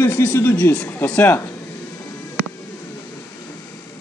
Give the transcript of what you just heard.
Superfície do disco, tá certo?